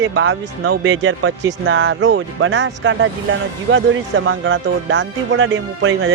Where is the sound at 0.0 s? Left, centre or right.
Right.